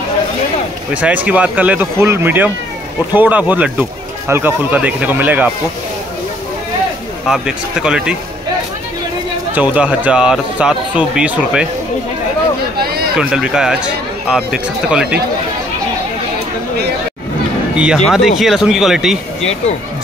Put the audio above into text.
और साइज़ की बात कर ले तो फुल मीडियम और थोड़ा बहुत लड्डू हल्का फुल्का देखने को मिलेगा आपको। आप देख सकते क्वालिटी। 14,720 रुपये क्विंटल बिका है आज। आप देख सकते क्वालिटी। यहाँ देखिए लहसुन की क्वालिटी।